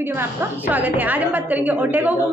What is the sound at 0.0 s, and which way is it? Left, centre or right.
A woman's voice, right.